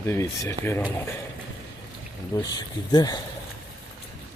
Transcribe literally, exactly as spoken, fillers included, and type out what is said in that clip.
Дивіться, який ранок. Дощик іде.